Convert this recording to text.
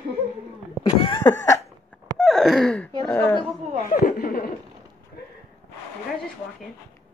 Yeah, let's go play football. You guys just walk in.